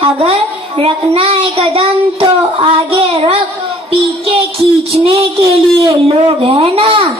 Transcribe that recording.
अगर रखना है कदम तो आगे रख, पीछे खींचने के लिए लोग हैं ना।